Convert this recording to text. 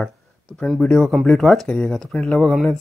तो friend video को complete watch करिएगा। तो फ्रेंड लगभग हमने